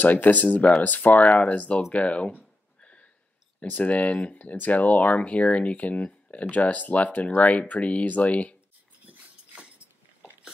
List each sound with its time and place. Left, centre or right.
0.0 s speech: left
1.9 s a sound: left
3.7 s speech: left